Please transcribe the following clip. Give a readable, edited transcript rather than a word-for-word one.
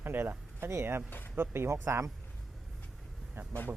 คันใดล่ะคันนี้ครับรถปี63ครับมาเบิ่ง